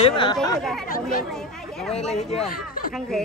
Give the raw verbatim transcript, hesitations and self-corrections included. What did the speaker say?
Quen liền chưa? Thân thiện.